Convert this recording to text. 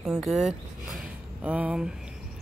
Good.